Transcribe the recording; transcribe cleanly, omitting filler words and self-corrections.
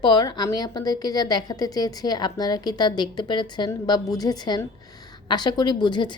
পর আমি আপনাদেরকে যা দেখাতে চেয়েছি আপনারা কি তা দেখতে পেরেছেন বা বুঝেছেন? আশা করি বুঝেছেন।